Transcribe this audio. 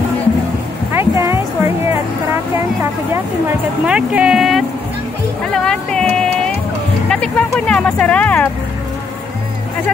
Hi guys, we're here at Kraken Takoyaki Market Market. Hello ate. Natikman ko na, masarap. Asa